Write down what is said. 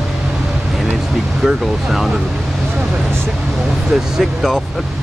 And it's the gurgle sound of Sounds like a sick dolphin. The sick dolphin.